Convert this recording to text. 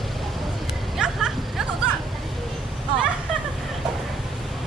你要走这儿。哦。